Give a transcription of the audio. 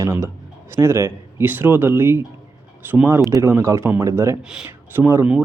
ಆನಂದ್. ಸ್ನೇಹಿತರೆ, ಇಸ್ರೋದಲ್ಲಿ ಸುಮಾರು ಹುದ್ದೆಗಳನ್ನು ಕಾಲ್ಫಾರ್ಮ್ ಮಾಡಿದ್ದಾರೆ. ಸುಮಾರು 100.